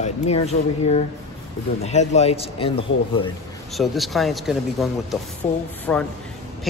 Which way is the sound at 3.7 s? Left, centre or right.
Centre.